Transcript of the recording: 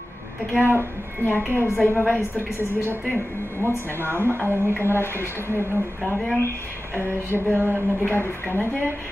Tak já nějaké zajímavé historky se zvířaty moc nemám, ale můj kamarád Krištof mi jednou vyprávěl, že byl na brigádě v Kanadě.